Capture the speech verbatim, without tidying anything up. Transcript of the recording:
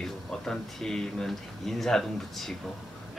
어떤 팀은 인사동 붙이고.